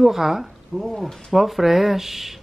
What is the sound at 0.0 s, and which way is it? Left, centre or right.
A woman's voice, centre.